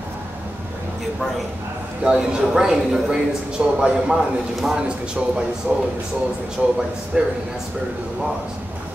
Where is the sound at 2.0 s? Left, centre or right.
Centre.